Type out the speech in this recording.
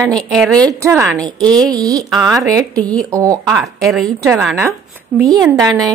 എറേറ്റർ ആണ്. AERATOR, എറേറ്റർ ആണ്. B എന്താണ്?